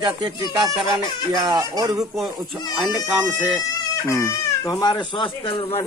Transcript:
जाती है टीकाकरण या और भी कोई कुछ अन्य काम से, तो हमारे स्वास्थ्य केंद्र में।